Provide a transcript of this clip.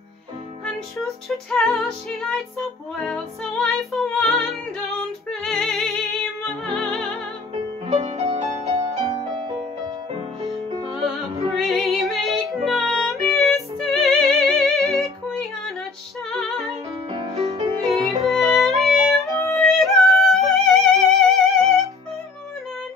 And truth to tell, she lights up well, so I for one don't blame her. Ah, pray make no mistake, we are not shy. We very wide awake, the moon and